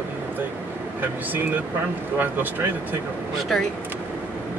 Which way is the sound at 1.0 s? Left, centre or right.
Right.